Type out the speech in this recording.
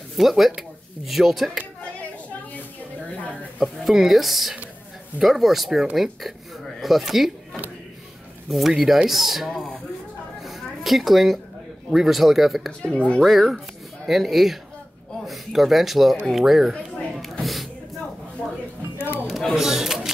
Litwick, Joltik, a Fungus, Gardevoir Spirit Link, Klefki, Greedy Dice, Kinkling, Reaver's Holographic Rare, and a Galvantula Rare.